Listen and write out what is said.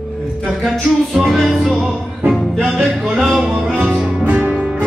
Estás cachuzo beso, te han descolado abrazo.